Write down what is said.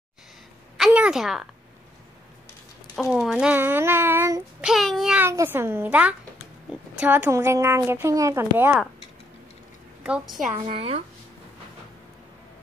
안녕하세요. 오늘은 팽이 하겠습니다. 저 동생과 함께 팽이 할 건데요. 이거 혹시 아나요?